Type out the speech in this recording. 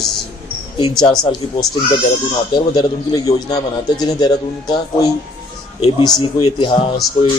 3-4 साल की पोस्टिंग पर देहरादून आते हैं और वो देहरादून के लिए योजनाएं बनाते हैं जिन्हें देहरादून का कोई ABC, कोई इतिहास, कोई।